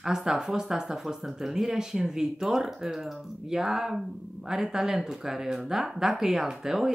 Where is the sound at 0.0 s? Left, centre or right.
Centre.